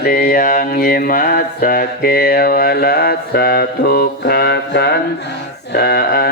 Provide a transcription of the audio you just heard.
ริยัง อิมัสสะ เกวะลัสสะ ทุกขขันธัสสะ อ